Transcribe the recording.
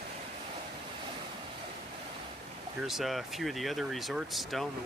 Here's a few of the other resorts down the